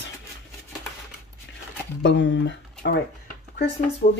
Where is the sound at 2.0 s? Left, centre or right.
Left.